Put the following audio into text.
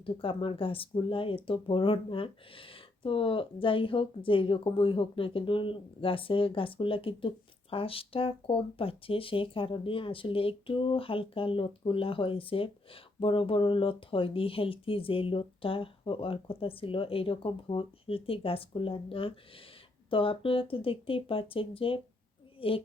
কিন্তু আমার গাছগুলা এত বড় না। তো যাই হোক, যেই রকমই হোক না কেন গাছগুলা কিন্তু ফাঁসটা কম পাচ্ছে, সে কারণে আসলে একটু হালকা লতগুলা হয়েছে, বড় বড় লত হয়নি। হেলদি যে লতটা হওয়ার কথা ছিল এইরকম হেলদি গাছগুলা না। তো আপনারা তো দেখতেই পাচ্ছেন যে এক